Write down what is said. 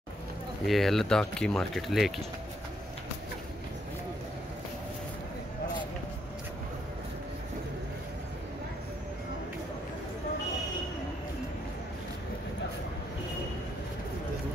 ये है लद्दाख की मार्केट लेह की।